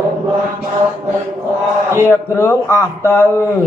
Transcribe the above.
ជាគ្រឿងអស់ទៅ។